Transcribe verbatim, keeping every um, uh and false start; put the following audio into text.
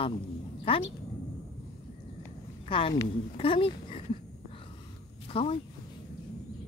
みかみ。かみかみ。かわいい。